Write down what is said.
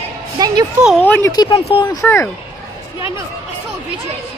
Then you fall and you keep on falling through. Yeah, I know. I saw a video.